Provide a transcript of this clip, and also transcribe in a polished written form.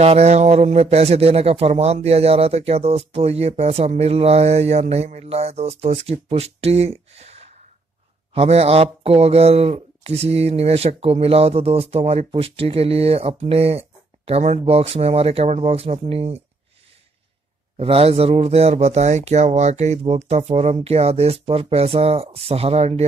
जा रहे हैं और उनमें पैसे देने का फरमान दिया जा रहा है। तो क्या दोस्तों ये पैसा मिल रहा है या नहीं मिल रहा है? दोस्तों इसकी पुष्टि हमें आपको अगर किसी निवेशक को मिला हो तो दोस्तों हमारी पुष्टि के लिए अपने कमेंट बॉक्स में, हमारे कमेंट बॉक्स में अपनी राय ज़रूर दें और बताएं क्या वाकई उपभोक्ता फोरम के आदेश पर पैसा सहारा इंडिया।